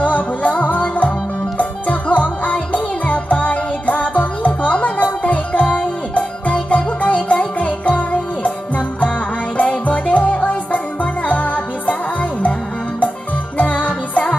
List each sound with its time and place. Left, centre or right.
0.0 s music: left
13.6 s music: left